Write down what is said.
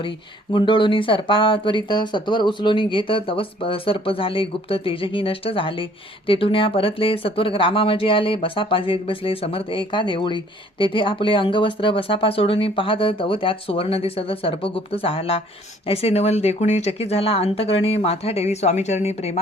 गुंडोळूनी सर्पा त्वरित सत्वर उचलून घेत तव सर्प झाले गुप्त, तेजही नष्ट झाले. तेथून या परतले सत्वर ग्रामामध्ये आले. बसापा घेत बसले समर्थ एका देवळी. तेथे आपले अंगवस्त्र बसापा सोडून पाहत तव त्यात सुवर्ण दिसत, सर्प गुप्त झाला. ऐसे नवल देखुनी चकित झाला अंतकरणी, माथा ठेवी स्वामीचरणी प्रेमा.